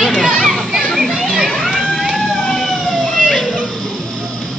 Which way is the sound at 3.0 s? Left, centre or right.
Centre.